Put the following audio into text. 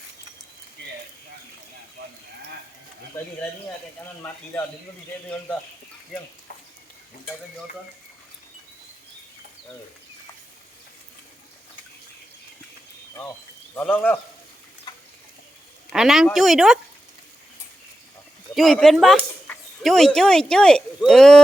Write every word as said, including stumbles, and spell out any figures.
ดึงไปนี่อะไรนี่แต่กันนั้นมัดดีแล้วดึงก็ดีเด้เดินต่อเที่ยง ดึงไปก็โยนก่อน เออ เอานอนลงแล้ว อ่ะนางจุ้ยดู จุ้ยเป็นบ่ จุ้ยจุ้ยจุ้ยเออ